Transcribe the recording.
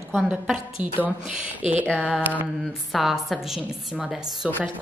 Quando è partito e sta vicinissimo adesso.